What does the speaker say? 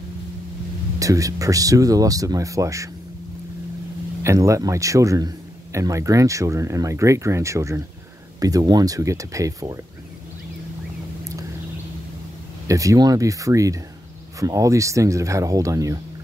To pursue the lust of my flesh and let my children and my grandchildren and my great-grandchildren be the ones who get to pay for it. If you want to be freed from all these things that have had a hold on you,